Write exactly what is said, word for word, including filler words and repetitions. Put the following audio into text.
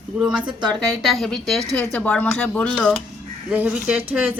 গুঁড়ো মাছের তরকারিটা হেভি টেস্ট হয়েছে, বরমশাই বললো যে হেভি টেস্ট হয়েছে।